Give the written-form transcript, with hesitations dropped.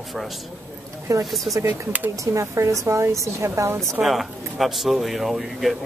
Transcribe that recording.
For us. I feel like this was a good complete team effort as well. You seem to have balanced scoring. Yeah, absolutely. You know, you get.